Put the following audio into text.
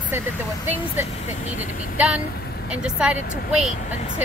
Said that there were things that needed to be done and decided to wait until